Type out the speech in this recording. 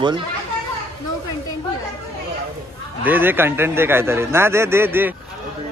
बोल. No content. दे दे, content दे काहीतरी. नाही, दे दे दे.